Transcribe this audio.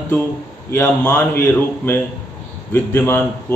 जंतु या मानवीय रूप में विद्यमान।